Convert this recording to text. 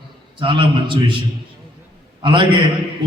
చాలా మంచి విషయం. అలాగే.